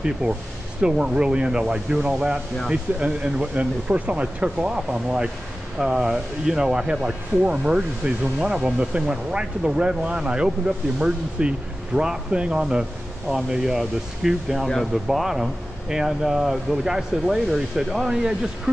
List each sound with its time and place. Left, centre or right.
0.2 s speech: right
0.7 s speech: centre